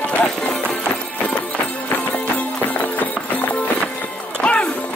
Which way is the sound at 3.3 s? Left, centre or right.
Left.